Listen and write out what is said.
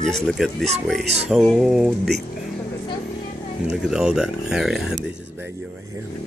Just look at this way, so deep. And look at all that area. And this is Baguio right here.